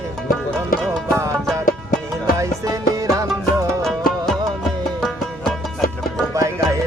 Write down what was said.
ধন্য বাজার মিলাইছে নিরঞ্জনে। গায়ে।